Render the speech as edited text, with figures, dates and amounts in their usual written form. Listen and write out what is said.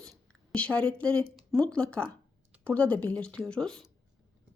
İşaretleri mutlaka burada da belirtiyoruz.